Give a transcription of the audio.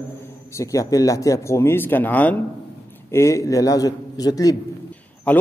seki apel later promiz, Kanaan, e lerla zot lib. Alor,